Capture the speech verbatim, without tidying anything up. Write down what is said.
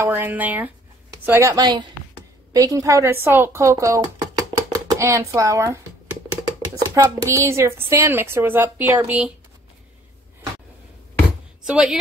In there. So I got my baking powder, salt, cocoa, and flour. This would probably be easier if the stand mixer was up, B R B. So what you're